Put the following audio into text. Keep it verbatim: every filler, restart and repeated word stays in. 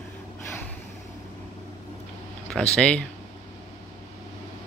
Press A.